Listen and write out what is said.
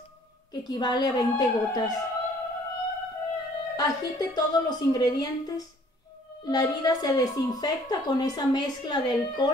que equivale a 20 gotas. Agite todos los ingredientes. La herida se desinfecta con esa mezcla de alcohol.